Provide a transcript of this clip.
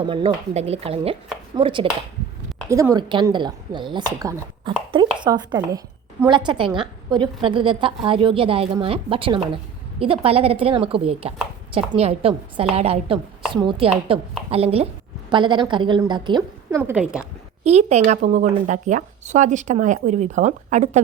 മണ്ണോ ഉണ്ടെങ്കിൽ കളഞ്ഞ് മുറിച്ചെടുക്കാം. ഇത് മുറിക്കാനുണ്ടല്ലോ നല്ല സുഖമാണ്, അത്രയും സോഫ്റ്റ് അല്ലേ. മുളച്ച തേങ്ങ ഒരു പ്രകൃതിദത്ത ആരോഗ്യദായകമായ ഭക്ഷണമാണ്. ഇത് പലതരത്തിൽ നമുക്ക് ഉപയോഗിക്കാം. ചട്നിയായിട്ടും സലാഡായിട്ടും സ്മൂത്തി ആയിട്ടും അല്ലെങ്കിൽ പലതരം കറികളുണ്ടാക്കിയും നമുക്ക് കഴിക്കാം. ഈ തേങ്ങാപ്പൊങ്ങ് കൊണ്ടുണ്ടാക്കിയ സ്വാദിഷ്ടമായ ഒരു വിഭവം അടുത്ത.